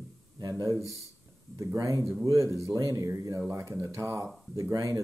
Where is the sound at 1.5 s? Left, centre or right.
Right.